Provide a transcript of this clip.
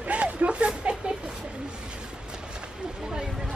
You weren't paying attention. I thought you were gonna.